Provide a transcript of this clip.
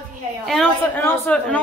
And also.